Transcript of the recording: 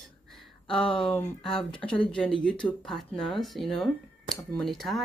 I've actually joined the YouTube partners, you know, I've been monetized.